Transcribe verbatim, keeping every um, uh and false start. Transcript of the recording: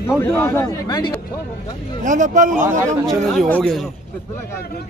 चलो जी, हो गया जी।